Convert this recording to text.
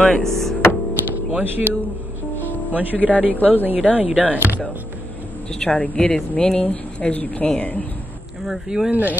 Once you get out of your clothes and you're done, you're done. So just try to get as many as you can. I'm reviewing the